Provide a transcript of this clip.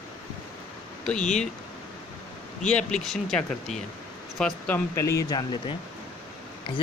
तो ये एप्लीकेशन क्या करती है, फर्स्ट तो हम पहले ये जान लेते हैं। इस